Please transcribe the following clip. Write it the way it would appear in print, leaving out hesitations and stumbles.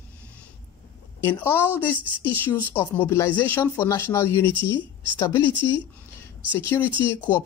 In all these issues of mobilization for national unity, stability, security, cooperation.